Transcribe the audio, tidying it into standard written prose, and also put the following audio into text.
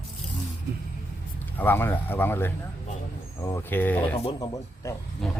เอาวางไว้เลยเอาวางไว้เลย โอเค เอาไว้ข้างบนข้างบนเจ้า นี่